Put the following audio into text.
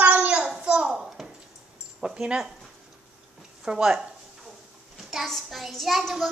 On your phone. What peanut? For what? That's my.